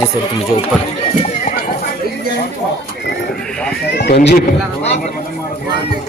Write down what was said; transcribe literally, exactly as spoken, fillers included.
Sir तुमच्या ऊपर. रणजित.